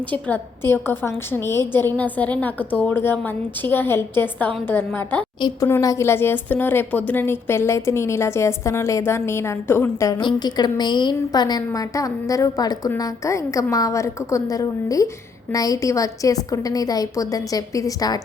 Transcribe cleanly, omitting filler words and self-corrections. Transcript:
ప్రతి ఒక్క ఫంక్షన్ ఏది జరిగినా సరే నాకు తోడుగా మంచిగా హెల్ప్ చేస్తూ ఉంటుంది అనమాట. ఇప్పుడు నువ్వు నాకు ఇలా చేస్తున్నావు, రేపు పొద్దున నీకు పెళ్ళైతే నేను ఇలా చేస్తానో లేదా అని నేను అంటూ ఉంటాను. ఇంక ఇక్కడ మెయిన్ పని అనమాట, అందరూ పడుకున్నాక ఇంకా మా వరకు కొందరు ఉండి నైట్ ఈ వర్క్ చేసుకుంటేనే ఇది అయిపోద్దని చెప్పి ఇది స్టార్ట్.